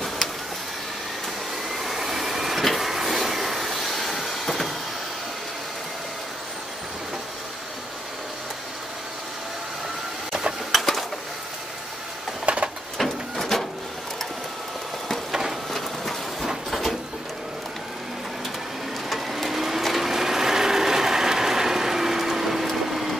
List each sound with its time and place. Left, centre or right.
1.7 s vacuum cleaner: centre
10.7 s a sound: centre
12.5 s printer: right
12.9 s printer: centre
15.7 s vehicle: centre
19.0 s a sound: centre
19.8 s ratchet: centre